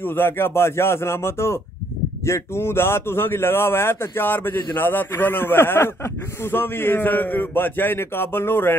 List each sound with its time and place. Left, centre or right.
0.0 s a man's voice: left